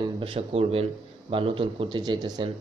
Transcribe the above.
ব্যবসা করবেন বা নতুন করতে চাইতেছেন।